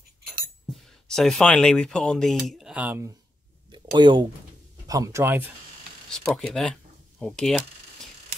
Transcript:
So finally we put on the oil pump drive sprocket there, or gear.